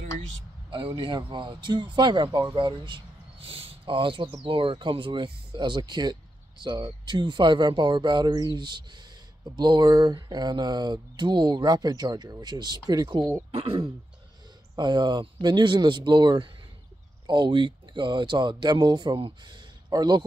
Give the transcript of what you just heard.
Batteries. I only have two 5 amp hour batteries. That's what the blower comes with as a kit. It's two 5 amp hour batteries, the blower, and a dual rapid charger, which is pretty cool. I've been using this blower all week. It's a demo from our local.